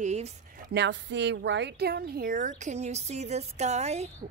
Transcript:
Leaves. Now see right down here, can you see this guy?